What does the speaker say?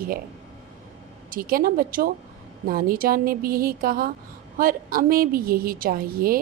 है। ठीक है ना बच्चों? नानी जान ने भी यही कहा और हमें भी यही चाहिए।